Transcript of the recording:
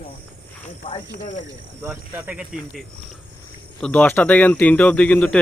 10টা থেকে 3টে। তো 10টা থেকে 3টে অবধি কিন্তু।